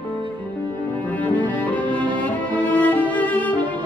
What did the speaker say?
(no speech)